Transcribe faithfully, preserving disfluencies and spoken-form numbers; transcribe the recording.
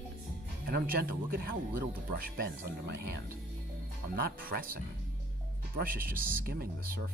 And I'm gentle. Look at how little the brush bends under my hand. I'm not pressing. The brush is just skimming the surface.